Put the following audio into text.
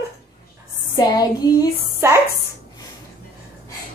Saggy. Sex?